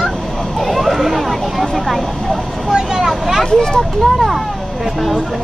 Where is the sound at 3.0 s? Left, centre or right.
Centre.